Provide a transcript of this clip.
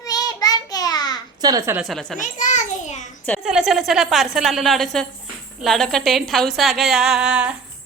चला चला चला चला चला चला चला चला, पार्सल आलं लाडूचं. लाडो का टेंट हाऊस आ गया.